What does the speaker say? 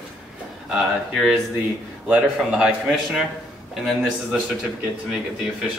Here is the letter from the High Commissioner, and then this is the certificate to make it the official.